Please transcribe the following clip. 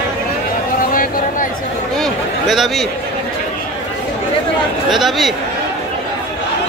মেধাবী, মেধাবী।